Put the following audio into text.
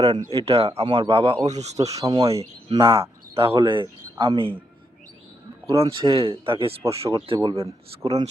এটা আমার বাবা অসুস্থ সময় না, তাহলে আমি কোরআন ছেয়ে তাকে স্পর্শ করতে বলবেন। কোরআন।